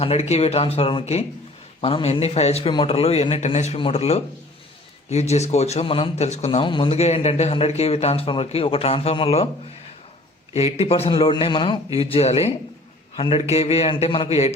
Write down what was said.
100 kV ట్రాన్స్ఫార్మర్కి మనం ఎన్ని 5 HP మోటార్లు, ఎన్ని 10 HP మోటార్లు యూజ్ చేసుకోవచ్చో మనం తెలుసుకుందాము. ముందుగా ఏంటంటే 100 kV ట్రాన్స్ఫార్మర్కి ఒక ట్రాన్స్ఫార్మర్లో 80% లోడ్నే మనం యూజ్ చేయాలి. 100 kV అంటే మనకు 8.